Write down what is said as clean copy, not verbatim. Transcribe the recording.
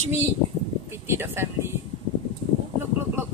Me. Pity the family. Look, look, look.